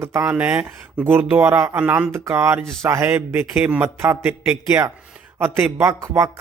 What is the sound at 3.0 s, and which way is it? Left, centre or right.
Speech, right.